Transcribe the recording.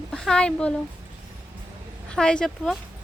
Hi బోలో, hi చెప్పవా?